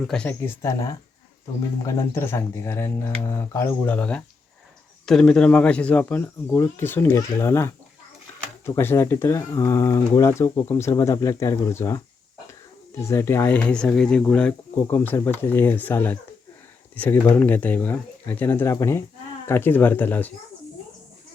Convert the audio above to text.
कशा किसताना तो मी तुमका नंतर सांगते, कारण काळो गुळा बघा. तर मित्र, मगाशी जो आपण गुळ किसून घेतलेला ना, तो कशासाठी तर गुळाचो कोकम सरबत आपल्याला तयार करूचो हा. त्यासाठी आहे हे सगळे जे गुळा कोकम सरबतचे जे हे सालात ती सगळी भरून घेत आहे बघा. त्याच्यानंतर आपण हे काचीच भरताला अशी.